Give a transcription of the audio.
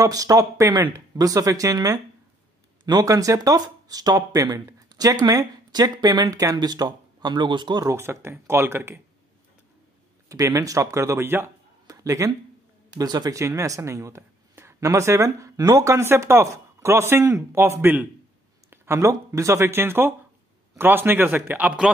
Of stop payment bills of exchange में no concept of stop payment. Cheque में cheque payment can be stop, हम लोग उसको रोक सकते हैं कॉल करके कि पेमेंट स्टॉप कर दो भैया, लेकिन bills of exchange में ऐसा नहीं होता है। Number 7, no concept of crossing of bill. हम लोग bills of exchange को क्रॉस नहीं कर सकते। अब क्रॉस